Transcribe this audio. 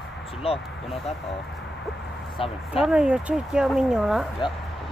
Chỉ lo, tụi nó ta tỏ 7 flat. Nó này chơi chơi mình nhỏ lắm. Yep.